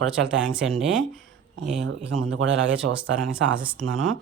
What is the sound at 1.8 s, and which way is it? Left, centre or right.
Speech, right.